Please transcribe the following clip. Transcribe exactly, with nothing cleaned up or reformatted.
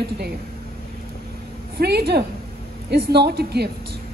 Today. Freedom is not a gift.